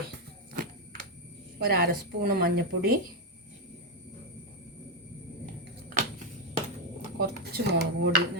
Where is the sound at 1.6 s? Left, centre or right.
Right.